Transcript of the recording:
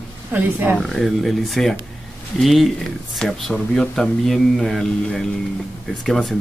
El ICEA. El ICEA. Y se absorbió también el esquema.